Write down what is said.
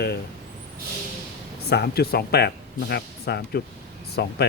3.28 นะครับ 3.28